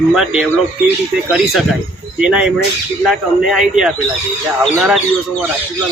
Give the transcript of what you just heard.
Develop કેવી રીતે કરી શકાય તેના એમણે કેટલાક અમને આઈડિયા આપેલા છે. એટલે આવનારા દિવસોમાં રાજપીપળા.